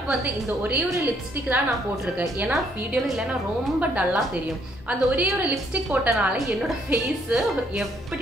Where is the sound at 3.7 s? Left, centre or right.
Centre.